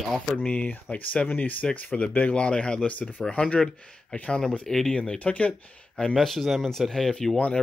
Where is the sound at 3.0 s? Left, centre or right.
Left.